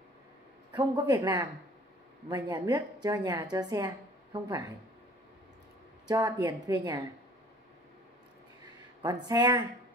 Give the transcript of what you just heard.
Không có việc làm mà nhà nước cho nhà cho xe, không phải cho tiền thuê nhà. Còn xe.